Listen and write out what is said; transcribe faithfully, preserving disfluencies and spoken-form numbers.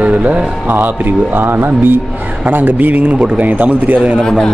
இதில் ஆ பிரிவு, ஆனா பி, ஆனால் அங்கே பி விங்னு போட்டிருக்காங்க. தமிழ் தெரியாதவங்க என்ன பண்ணுவாங்க?